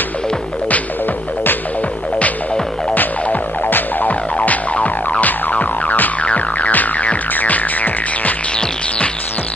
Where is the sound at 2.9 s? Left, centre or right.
Left.